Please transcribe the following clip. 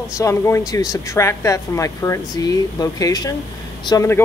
So I'm going to subtract that from my current Z location. So I'm going to go